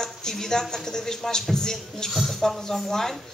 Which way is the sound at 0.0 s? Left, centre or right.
Centre.